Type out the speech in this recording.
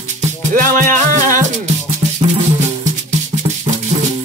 Lama ya.